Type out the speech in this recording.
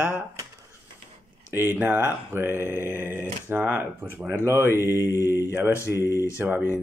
Y nada, pues ponerlo y a ver si se va bien.